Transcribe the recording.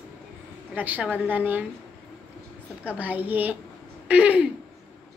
रक्षाबंधन है, सबका भाई है।